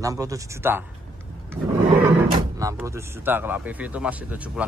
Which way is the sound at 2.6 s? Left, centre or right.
Centre.